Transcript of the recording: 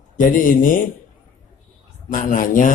Jadi ini maknanya.